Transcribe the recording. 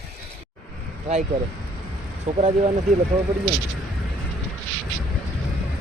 Try કરે. છોકરા જેવા નથી એટલે ખબર પડી જાય ને.